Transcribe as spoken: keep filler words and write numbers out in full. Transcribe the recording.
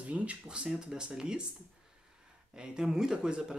vinte por cento dessa lista. É, então é muita coisa para